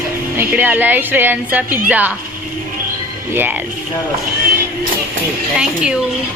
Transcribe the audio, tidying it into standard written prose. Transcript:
इकडे आलाय श्रेयांचा pizza. Yes, thank you.